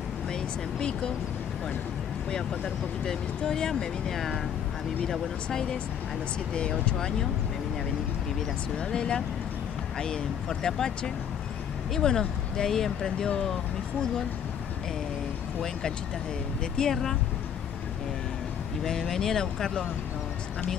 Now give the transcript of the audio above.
Me dicen Pico. Bueno, voy a contar un poquito de mi historia. Me vine a vivir a Buenos Aires a los 7, 8 años. Me vine a vivir a Ciudadela, ahí en Fuerte Apache. Y bueno, de ahí emprendió mi fútbol. Jugué en canchitas de tierra. Y me venían a buscar los amigos.